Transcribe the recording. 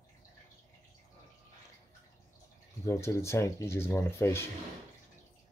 You go to the tank, he's just going to face you.